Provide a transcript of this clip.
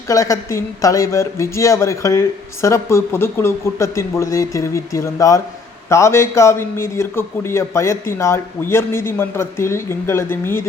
கழகத்தின் தலைவர் விஜய் அவர்கள் சிறப்பு பொதுக்குழு கூட்டத்தின் பொழுதே தெரிவித்திருந்தார். தவெகவின் மீது இருக்கக்கூடிய பயத்தினால் உயர்நீதிமன்றத்தில் எங்களது மீது.